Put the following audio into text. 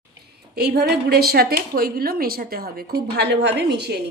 এইভাবে গুড়ের সাথে খইগুলো মেশাতে হবে, খুব ভালোভাবে মিশিয়ে নিতে।